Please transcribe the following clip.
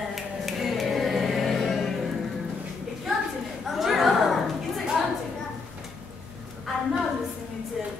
A continent. It's a continent. And now listen me tell.